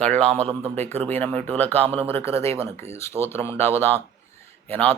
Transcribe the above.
தள்ளாமலும் தம்முடைய கிருபையை நம்மை விட்டு விலக்காமலும் இருக்கிற தேவனுக்கு ஸ்தோத்திரம் உண்டாவதாக. என்.